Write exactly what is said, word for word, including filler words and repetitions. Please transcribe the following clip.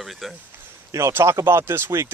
Everything. You know, talk about this week.